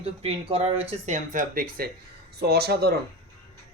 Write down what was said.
Print করা রয়েছে same ফ্যাব্রিক্সে। So অসাধারণ।